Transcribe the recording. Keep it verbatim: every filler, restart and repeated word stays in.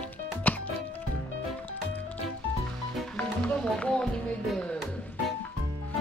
물도 먹어, 니네들.